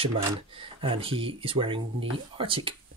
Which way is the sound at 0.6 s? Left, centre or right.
Centre.